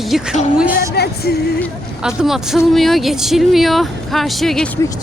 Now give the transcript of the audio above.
Yıkılmış. Evet. Adım atılmıyor, geçilmiyor. Karşıya geçmek için.